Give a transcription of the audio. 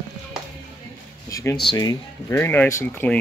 As you can see, very nice and clean.